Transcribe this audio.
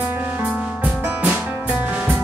(no speech)